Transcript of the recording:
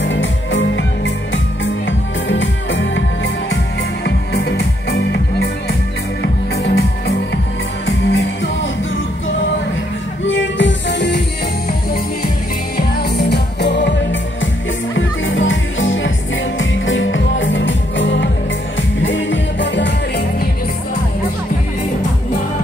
Никто другой мне не заменит этот мир, и я с тобой испытываю счастье, миг никто другой мне не подарит небеса, лишь ты одна.